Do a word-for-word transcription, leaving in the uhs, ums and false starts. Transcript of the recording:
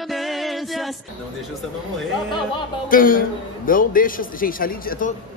Não deixa o samba morrer. Não deixa. Gente, ali. Eu tô.